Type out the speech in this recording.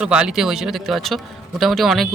বালিতে হয়েছিল, দেখতে পাচ্ছ মোটামুটি অনেক।